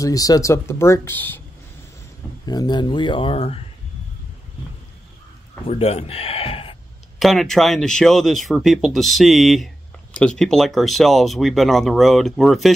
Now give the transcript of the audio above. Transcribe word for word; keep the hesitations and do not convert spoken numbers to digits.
He sets up the bricks, and then we are, we're done. Kind of trying to show this for people to see, because people like ourselves, we've been on the road. We're officially